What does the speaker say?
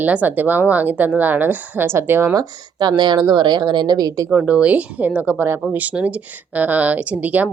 സത്യഭാമ വാങ്ങിത്തന്നതാണ്, സത്യഭാമ തന്നെയാണെന്ന് പറയും. അങ്ങനെ എന്നെ വീട്ടിൽ കൊണ്ടുപോയി എന്നൊക്കെ പറയാം. അപ്പം വിഷ്ണുവിന് ചിന്തിക്കാൻ.